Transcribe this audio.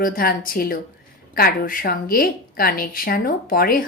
প্রধান ছিল, কারোর সঙ্গে কানেকশানও পরে।